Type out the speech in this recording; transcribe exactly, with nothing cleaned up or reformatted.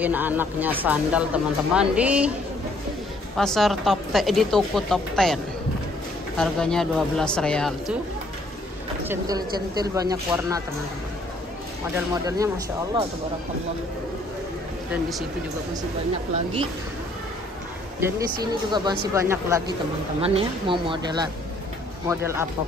Ini anaknya sandal teman-teman di pasar top ten, di toko top ten. Harganya dua belas real tuh. Centil-centil banyak warna teman-teman. Model-modelnya Masya Allah, tabarakallah. Dan di situ juga masih banyak lagi. Dan di sini juga masih banyak lagi teman-teman ya. Mau model model apa.